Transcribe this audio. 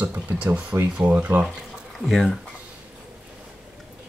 Up until 3, 4 o'clock. Yeah.